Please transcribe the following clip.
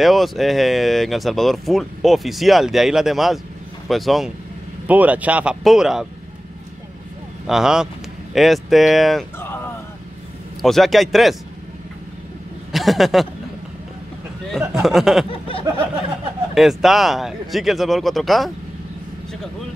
Es en El Salvador Full Oficial. De ahí las demás, pues son pura chafa, pura. Ajá. O sea que hay tres. Está Chiqui El Salvador 4K.